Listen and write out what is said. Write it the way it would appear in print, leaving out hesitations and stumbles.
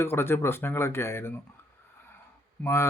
കുറച്ച് പ്രശ്നങ്ങളൊക്കെ ആയിരുന്നു.